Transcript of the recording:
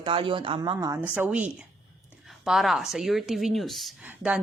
Battalion ang mga nasawi. Para sa Eurotv News, Dan.